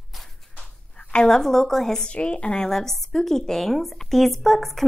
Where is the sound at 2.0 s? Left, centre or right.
Left.